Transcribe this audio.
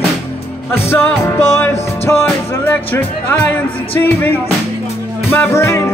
I saw boys, toys, electric irons and TVs. My brain.